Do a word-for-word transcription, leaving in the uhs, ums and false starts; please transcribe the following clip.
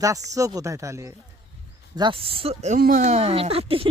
যাচ্ছ কোথায় তাহলে? যাচ্ছ মা।